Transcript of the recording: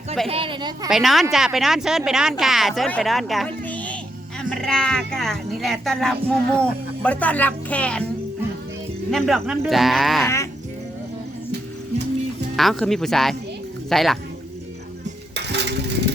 ไปนอนจ้า ไปนอน เชิญไปนอนค่ะ เชิญไปนอนค่ะ วันนี้อำรากะนี่แหละต้อนรับหมู่ๆ บ่ได้ต้อนรับแขก น้ำดอกน้ำดื่มนะคะ เอ้า คือมีผู้ชาย ใส่ล่ะ